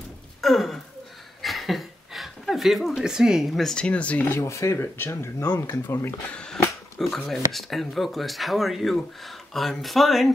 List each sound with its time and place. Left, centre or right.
0.4 s a sound: centre
3.5 s speech: centre
3.8 s speech: left
4.4 s speech: left
4.7 s speech: left
5.1 s speech: left
5.5 s speech: left
6.3 s a sound: centre
7.2 s speech: centre